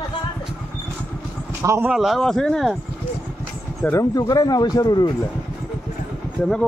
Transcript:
આ હમણાં લાવ્યા છે ને તે રમતું કરે ને હવે શરૂ રહ્યું એટલે તે મેં.